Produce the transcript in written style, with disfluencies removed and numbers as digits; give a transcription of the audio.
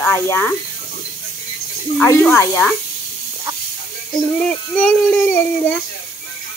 Aya? Are you Aya?